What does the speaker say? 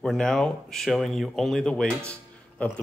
We're now showing you only the weights of the